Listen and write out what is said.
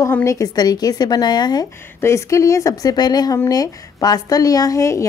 हमने किस तरीके से बनाया है। तो इसके लिए सबसे पहले हमने पास्ता लिया है।